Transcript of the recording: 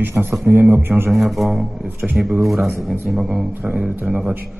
Gdzieś tam stopniujemy obciążenia, bo wcześniej były urazy, więc nie mogą trenować.